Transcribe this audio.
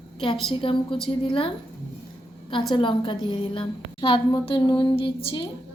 Capsicum কুচি দিলাম, কাঁচা লঙ্কা দিয়ে দিলাম, স্বাদ মতো নুন দিচ্ছি।